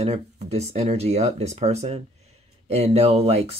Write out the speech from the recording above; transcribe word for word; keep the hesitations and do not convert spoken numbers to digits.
This energy up, this person, and they'll like